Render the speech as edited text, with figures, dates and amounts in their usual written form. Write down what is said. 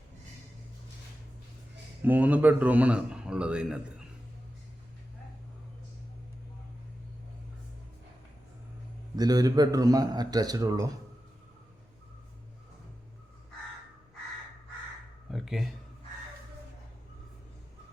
3 ബെഡ്റൂമാണ് ഉള്ളത് ഇതിനകത്ത്. ഇതിലൊരു ബെഡ്റൂം അറ്റാച്ച്ഡ് ഉള്ളൂ. ഓക്കെ.